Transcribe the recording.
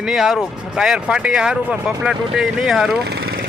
નહીં સારું, ટાયર ફાટે એ સારું, પણ પપલા તૂટે એ નહીં સારું.